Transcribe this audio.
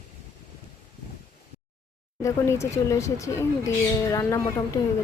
দেখো নিচে চলে এসেছি, দিয়ে রান্না মোটামুটি হয়ে গেছে।